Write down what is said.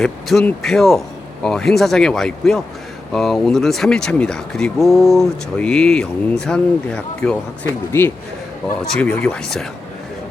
웹툰 페어 행사장에 와 있고요. 오늘은 3일차입니다. 그리고 저희 영산대학교 학생들이 지금 여기 와 있어요.